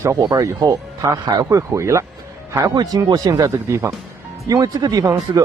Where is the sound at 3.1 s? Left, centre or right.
Right.